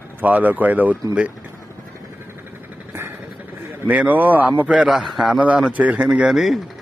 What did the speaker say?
4:45 అవుతుంది. నేను అమ్మ పేరు అన్నదానం చేయలేను కానీ.